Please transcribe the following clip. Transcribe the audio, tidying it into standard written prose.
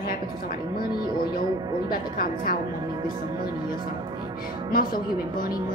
Happen to somebody's money, or you about to call the tower moment with some money or something. I'm also hearing bunny.